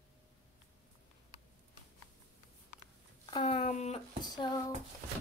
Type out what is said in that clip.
So.